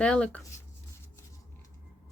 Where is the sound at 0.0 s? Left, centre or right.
Centre.